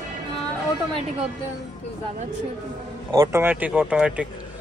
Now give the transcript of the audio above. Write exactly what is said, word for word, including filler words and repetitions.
हाँ, ऑटोमेटिक होते हैं तो ज़्यादा अच्छी होती है। Automatic automatic.